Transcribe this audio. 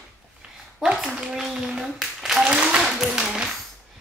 What's green? I don't know what green is.